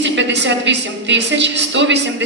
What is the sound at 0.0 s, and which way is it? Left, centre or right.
A man's voice, right.